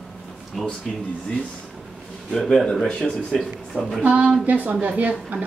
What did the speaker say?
No skin disease. Where are the rashes? You said some rashes. Just on the here, on the